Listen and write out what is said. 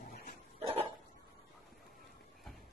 (no speech)